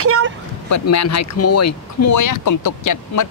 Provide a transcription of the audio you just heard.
ខ្ញុំ ពិតមែនហើយក្មួយក្មួយកុំទុកចិត្តមិត្ត។